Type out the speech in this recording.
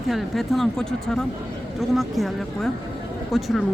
베트남 고추처럼 조그맣게 열렸고요. 고추를.